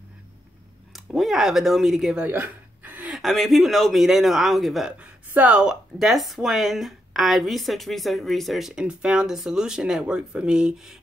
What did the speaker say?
When y'all ever know me to give up, y'all? I mean, people know me. They know I don't give up. So that's when I researched, researched, researched, and found a solution that worked for me.